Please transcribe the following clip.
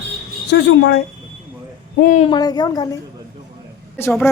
શું શું મળે? હું મળે કેવું ને ખાલી ચોપડા.